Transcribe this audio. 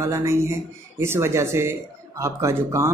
वाला नहीं है। इस वजह से आपका जो काम।